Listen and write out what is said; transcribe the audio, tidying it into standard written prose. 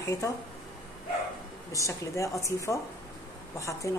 حيطة بالشكل ده قطيفة، وحطينا.